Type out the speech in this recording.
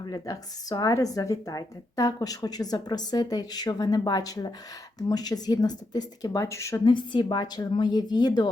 Огляд аксесуарів, завітайте. Також хочу запросити, якщо ви не бачили, тому що згідно статистики бачу, що не всі бачили моє відео.